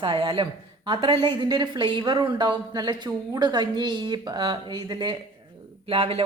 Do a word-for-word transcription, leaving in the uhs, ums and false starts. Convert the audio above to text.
ആയാലും മാത്രമല്ല ഇതിന്റെ ഒരു ഫ്ലേവറും ഉണ്ടാവും. നല്ല ചൂട് കഞ്ഞി ഈ ഇതിൽ പ്ലാവില.